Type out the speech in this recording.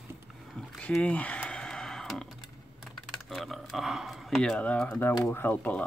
Okay. Yeah, that will help a lot.